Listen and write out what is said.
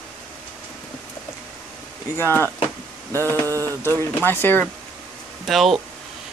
You got the my favorite belt.